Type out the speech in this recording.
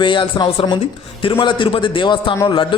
వేయాల్సిన అవసరం ఉంది. తిరుమల తిరుపతి దేవస్థానంలో లడ్డు